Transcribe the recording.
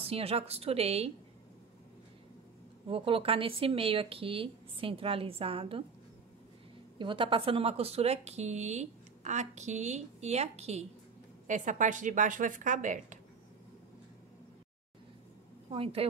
Assim, eu já costurei. Vou colocar nesse meio aqui, centralizado. E vou tá passando uma costura aqui, aqui e aqui. Essa parte de baixo vai ficar aberta. Ó, então, eu